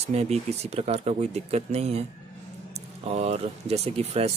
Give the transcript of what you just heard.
इसमें भी किसी प्रकार का कोई दिक्कत नहीं है। और जैसे कि फ्रेश।